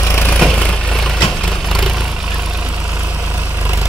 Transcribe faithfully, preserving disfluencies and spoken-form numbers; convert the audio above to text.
(no speech)